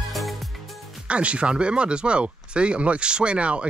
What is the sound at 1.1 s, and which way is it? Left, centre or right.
Speech, right.